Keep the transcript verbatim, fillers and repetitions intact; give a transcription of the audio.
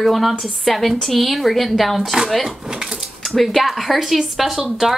We're going on to seventeen. We're getting down to it. We've got Hershey's Special Dark.